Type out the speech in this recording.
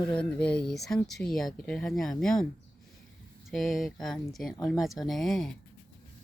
오늘은 왜 이 상추 이야기를 하냐 하면, 제가 이제 얼마 전에